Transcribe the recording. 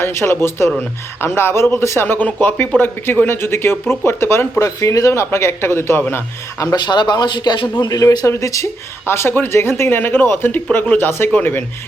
ইনশাল্লাহ বুঝতে পারবেন না। আমরা আবারও বলতেছি, আমরা কোনো কপি প্রোডাক্ট বিক্রি করি না। যদি কেউ প্রুভ করতে পারেন, প্রোডাক্ট ফ্রি নিয়ে যাবেন, আপনাকে 1 টাকা দিতে হবে না। আমরা সারা বাংলাদেশে cash on home delivery service দিচ্ছি। আশা করি যেখান থেকে নেন না কেন অথেন্টিক প্রোডাক্টগুলো যাচাই করে নেবেন।